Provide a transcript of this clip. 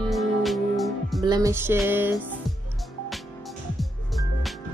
Blemishes.